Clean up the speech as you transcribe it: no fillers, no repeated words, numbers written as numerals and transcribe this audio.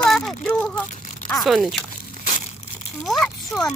Друга. Сонечко. Вот що.